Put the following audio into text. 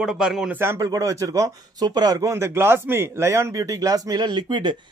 கூட பாருங்க, ஒன்னு சாம்பிள் கூட வச்சிருக்கோம், சூப்பரா இருக்கும். இந்த கிளாஸ்மி லயான் பியூட்டி கிளாஸ்மில லிக்விட்.